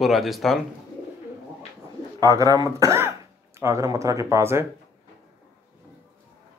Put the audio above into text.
राजस्थान, आगरा मथुरा के पास है।